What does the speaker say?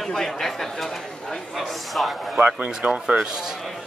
Blackwing's going first.